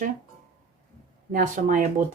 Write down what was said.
М'ясо має бути.